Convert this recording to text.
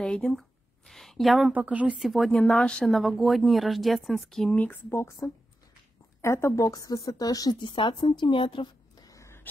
Трейдинг. Я вам покажу сегодня наши новогодние рождественские микс-боксы. Это бокс высотой 60 сантиметров.